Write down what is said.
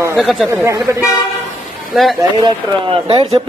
Director చెప్పు.